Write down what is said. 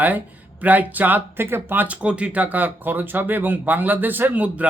প্রায় 4 থেকে 5 কোটি টাকা খরচ হবে এবং বাংলাদেশের মুদ্রা।